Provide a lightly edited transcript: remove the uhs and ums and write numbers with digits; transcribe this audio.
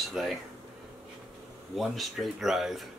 Today, one straight drive.